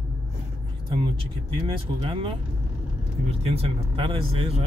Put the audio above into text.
Aquí están unos chiquitines jugando, divirtiéndose en las tardes. Es raro.